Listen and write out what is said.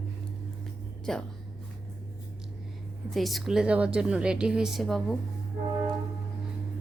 যাও, যে স্কুলে যাওয়ার জন্য রেডি হয়েছে বাবু।